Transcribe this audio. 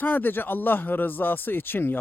Sadece Allah rızası için.